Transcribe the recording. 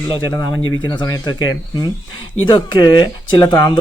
ചില നാമം ജപിക്കുന്ന സമയത്തൊക്കെ. ഇതൊക്കെ ചില